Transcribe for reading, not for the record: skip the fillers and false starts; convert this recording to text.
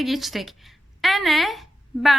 Geçtik. Ene, ben.